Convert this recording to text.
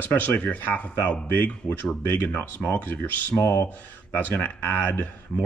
Especially if you're half a thou big, which we're big and not small, because if you're small, that's going to add more.